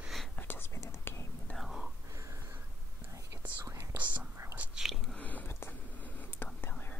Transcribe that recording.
I've just been in the game, you know. I could swear the summer was cheating, but don't tell her.